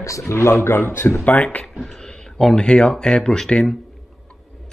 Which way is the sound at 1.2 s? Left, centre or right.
Left.